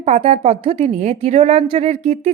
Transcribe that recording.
পাতার পদ্ধতি নিয়ে তিরোল অঞ্চলের কীর্তি।